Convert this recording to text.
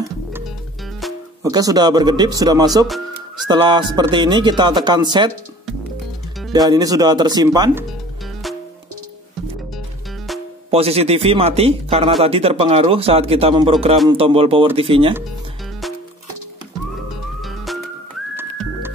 Oke, sudah berkedip, sudah masuk. Setelah seperti ini kita tekan set. Dan ini sudah tersimpan. Posisi TV mati karena tadi terpengaruh saat kita memprogram tombol power TV-nya.